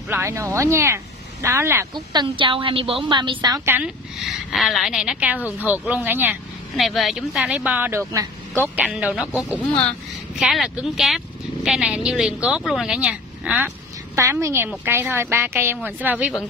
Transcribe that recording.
Loại nữa nha, đó là cúc Tân Châu 24 36 cánh. Loại này nó cao thường thượt luôn cả nhà. Cái này về chúng ta lấy bo được nè, cốt cành đồ nó cũng khá là cứng cáp. Cây này hình như liền cốt luôn rồi cả nhà. Đó, 80.000 một cây thôi, ba cây em Quỳnh sẽ bao phí vận.